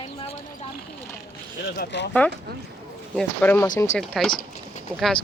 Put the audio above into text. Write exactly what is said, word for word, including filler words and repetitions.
હા, પર machine check થાય છે ઘાસ.